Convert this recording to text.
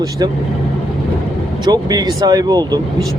Çalıştım. Çok bilgi sahibi oldum. Hiç